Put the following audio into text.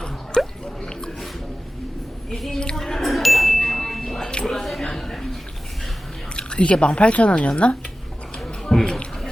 이게 18,000원이었나? 응.